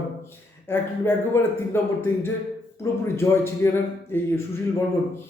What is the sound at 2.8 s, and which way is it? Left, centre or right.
Speech, centre.